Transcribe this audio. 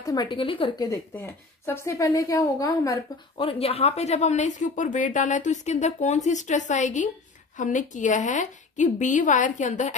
Mathematically करके देखते हैं। सबसे पहले क्या होगा हमारे पास, और यहाँ पे जब हमने इसके ऊपर वेट डाला है तो इसके अंदर कौन सी स्ट्रेस आएगी, हमने किया है कि बी वायर के अंदर।